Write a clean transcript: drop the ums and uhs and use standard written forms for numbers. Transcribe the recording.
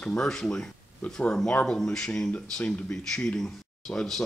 commercially, but for a marble machine that seemed to be cheating. So I decided